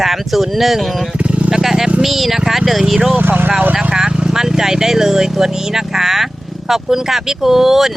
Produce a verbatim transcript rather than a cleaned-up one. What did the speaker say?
สามศูนย์หนึ่ง แล้วก็แอปมี่นะคะเดอะฮีโร่ของเรานะคะ มั่นใจได้เลยตัวนี้นะคะ ขอบคุณค่ะพี่คุณ